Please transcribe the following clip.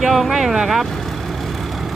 กี่ยวข้างในนั่นแหละครับ